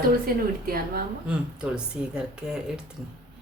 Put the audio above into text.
ತುಳಸಿನೂ ಇಡ್ತೀಯ ಅಲ್ವಾ ಅಮ್ಮ? ಹ್ಞೂ, ತುಳಸಿ ಗರ್ಕೆ ಇಡ್ತೀನಿ.